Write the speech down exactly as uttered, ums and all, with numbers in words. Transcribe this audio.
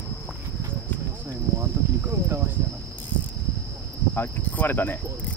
遅い遅い、もうあの時に食い倒してなかった。あ、食われたね。